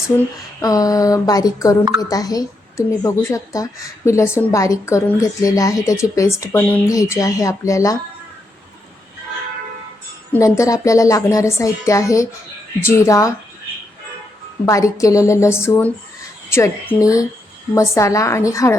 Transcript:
लसूण बारीक करून घेत आहे. तुम्ही बघू शकता, मी लसूण बारीक करून घेतलेला आहे. त्याची पेस्ट बनवून घ्यायची आहे आपल्याला. नंतर आपल्याला लागणारं साहित्य आहे जिरा, बारीक केलेलं लसूण, चटणी, मसाला आणि हळद.